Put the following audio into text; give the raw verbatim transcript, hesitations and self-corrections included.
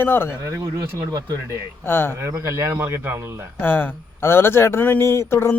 പറഞ്ഞു. ഒരു ദിവസം കൊണ്ട് പത്ത് പേരുടെയായി. ആ. കല്യാണ മാർക്കറ്റാണല്ലോ. ആ, അതേപോലെ ചേട്ടനും ഇനി തുടർന്ന്.